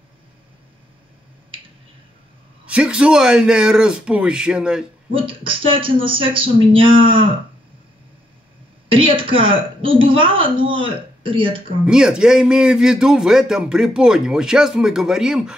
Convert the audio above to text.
Сексуальная распущенность. Вот, кстати, на секс у меня редко, ну, бывало, но редко. Нет, я имею в виду в этом приподнятом. Вот сейчас мы говорим